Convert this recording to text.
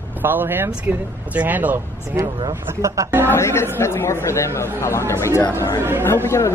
Follow him. Let's get it. What's your handle? What's your handle, bro? I think that's more for them of how long their wait times are. I hope we get a